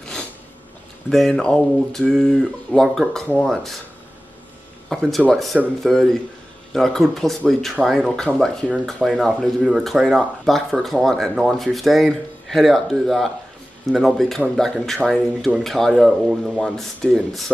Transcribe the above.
Then I will do, well, I've got clients up until like 7:30. Then I could possibly train or come back here and clean up. Need a bit of a clean up. Back for a client at 9:15, head out, do that. And then I'll be coming back and training, doing cardio all in the one stint.